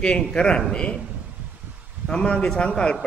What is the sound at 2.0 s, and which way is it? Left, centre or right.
Speech, centre.